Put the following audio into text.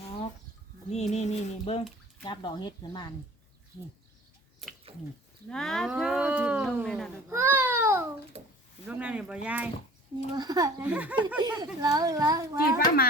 อกนี่นี่นี่นี่เบิ้งจับดอกเห็ดขึ้นมานี่ นี่ นะเธอถิ่มลงเลยนะ ลงนั่นนี่บ่ยาย นี่ว่า ล้างล้าง จีป้ามา